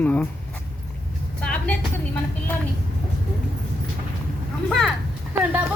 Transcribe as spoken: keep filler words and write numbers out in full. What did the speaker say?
బాబుని ఎత్తుకుంది మన పిల్లోని. అమ్మా, డబ్బు.